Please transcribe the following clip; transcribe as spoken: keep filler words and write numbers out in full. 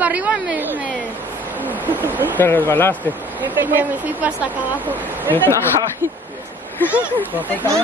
Arriba me, me, Te resbalaste. Y me, me fui para hasta acá abajo. Ay.